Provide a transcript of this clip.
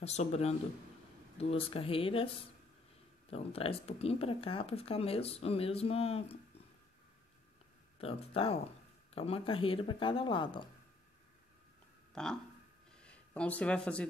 Tá sobrando duas carreiras. Então, traz um pouquinho pra cá pra ficar o mesmo tanto, tá? Ó, fica uma carreira pra cada lado, ó. Tá? Então, você vai fazer